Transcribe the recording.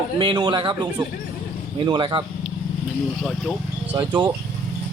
เมนูอะไรครับลุงสุข เมนูอะไรครับ เมนูซอยจุ ซอยจุ